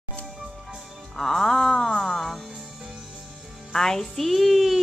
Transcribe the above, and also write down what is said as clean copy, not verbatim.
Ah, I see.